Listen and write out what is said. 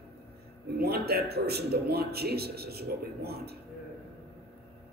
We want that person to want Jesus, is what we want.